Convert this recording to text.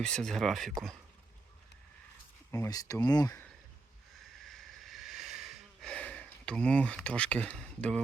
З графіку. Ось тому трошки довелося.